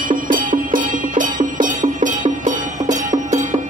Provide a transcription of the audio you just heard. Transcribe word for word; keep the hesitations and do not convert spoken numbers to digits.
(no speech)